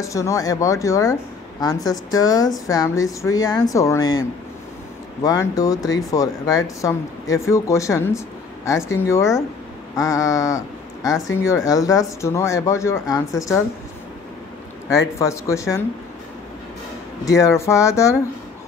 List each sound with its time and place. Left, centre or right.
0.0 s speech: centre
14.9 s speech: centre
17.2 s speech: centre